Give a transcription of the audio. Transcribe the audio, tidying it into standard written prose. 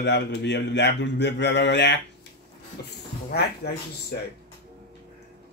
The frack did I just say?